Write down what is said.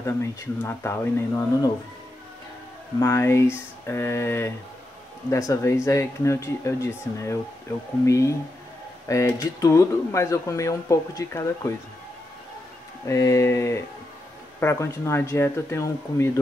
No Natal e nem no Ano Novo. Mas dessa vez é que nem eu disse, né? Eu comi de tudo, mas eu comi um pouco de cada coisa. Pra continuar a dieta, eu tenho comido.